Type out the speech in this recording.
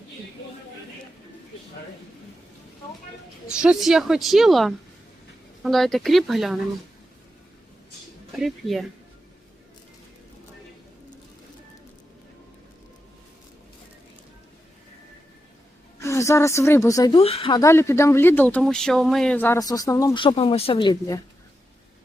Щось я хотіла. Ну, давайте кріп глянемо. Кріп є. Зараз в рибу зайду, а далі підемо в Lidl, тому що ми зараз в основному шопимося в Лідлі.